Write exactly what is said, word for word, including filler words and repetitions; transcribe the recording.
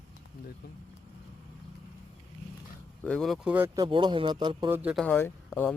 দেখুন, তো এগুলো খুব একটা বড় হয় না, তারপরে যেটা হয়।